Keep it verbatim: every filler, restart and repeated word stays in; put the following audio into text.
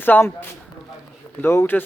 Sam do uczestników.